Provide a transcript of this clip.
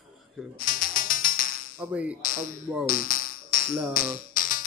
O B O L.